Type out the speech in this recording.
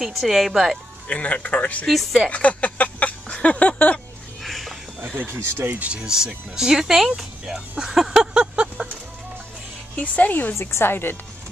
Seat today, but in that car seat. He's sick. I think he staged his sickness. You think? Yeah. He said he was excited.